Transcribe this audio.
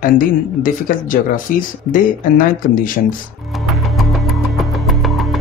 and in difficult geographies, day and night conditions.